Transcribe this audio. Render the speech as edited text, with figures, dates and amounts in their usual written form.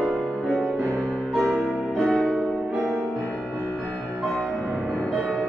(no speech)